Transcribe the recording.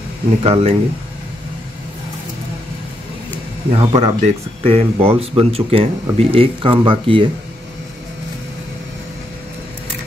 निकाल लेंगे। यहाँ पर आप देख सकते हैं बॉल्स बन चुके हैं। अभी एक काम बाकी है।